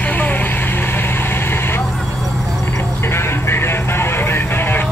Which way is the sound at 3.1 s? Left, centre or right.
Left.